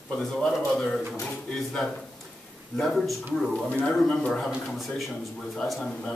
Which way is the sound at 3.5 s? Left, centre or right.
Centre.